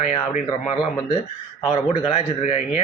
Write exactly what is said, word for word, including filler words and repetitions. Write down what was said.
அப்படின்ற மாதிரிலாம் வந்து அவரை போட்டு கலாய்ச்சிட்டு இருக்காங்க.